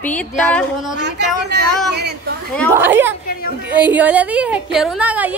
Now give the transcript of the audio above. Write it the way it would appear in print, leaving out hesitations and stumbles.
Pita. Diablo, no dijiste horneada. Vaya, yo le dije, quiero una gallina.